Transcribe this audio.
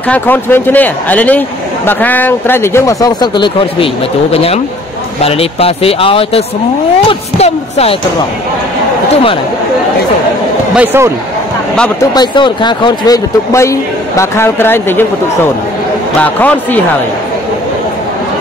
ខាងខនឆ្វេងឈ្នះឥឡូវនេះបាទខាងត្រៃតែយើងមកសងសឹកទៅលើខនឆ្វេងបាទចូលកញ្ញាំបាទនេះប៉ាសេឲ្យទៅស្មុតស្ដាំខ្សែត្រង់បន្ទុកមកណា3-0បាទបន្ទុក3-0ខាងខនឆ្វេងបន្ទុក3បាទខាងត្រែងតែយើងបន្ទុក0បាទខនស៊ីហើយ។